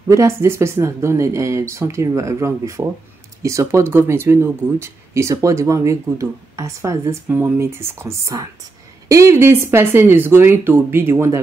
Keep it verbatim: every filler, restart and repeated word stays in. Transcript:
Whether this person has done uh, something wrong before, he support government wey no good, he support the one wey good o. As far as this moment is concerned, if this person is going to be the one that